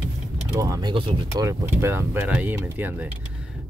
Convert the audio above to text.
los amigos suscriptores pues puedan ver ahí, ¿me entiende?